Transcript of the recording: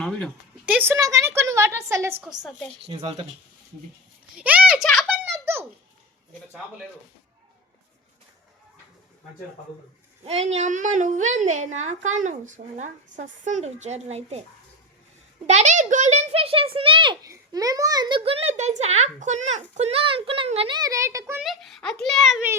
Video. తీస్తున్నా కానీ కొన్ని వాటర్ చల్లేసుకొస్తుంది. నేను చల్లుతాను ఇది. ఏ చేపలు వద్దు. ఇక్కడ చేప లేదు, మంచిగా పగులుతుంది. ఏ నీ అమ్మ, నువ్వేందే నాకన్నా సోలా సస్తుండ్రు జర్లు అయితే. డాడీ, గోల్డెన్ ఫిషెస్ని మేము ఎందుకు కొన్నా తెలుసా? కొందాం అనుకున్నాం కానీ రేట్ కొన్ని అట్లే అవి.